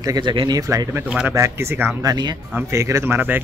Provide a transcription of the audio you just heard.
की जगह नहीं है फ्लाइट में, तुम्हारा बैग किसी काम का नहीं है, हम फेंक रहे तुम्हारा बैग।